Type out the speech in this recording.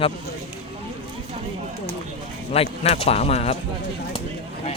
ครับ ไล่หน้าขวามาครับ